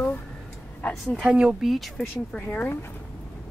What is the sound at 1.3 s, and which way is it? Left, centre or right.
Speech, centre.